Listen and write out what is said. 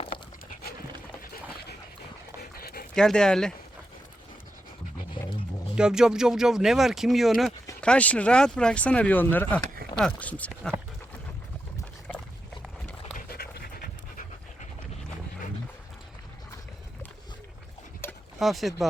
Gel değerli. Cob cob cob cob. Ne var, kim yiyor onu? Kaşlı rahat bıraksana bir onları. Al, al kuzum sen al. Afiyet bal.